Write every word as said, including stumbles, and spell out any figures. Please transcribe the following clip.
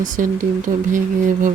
ডিমটা ভেঙে এভাবে।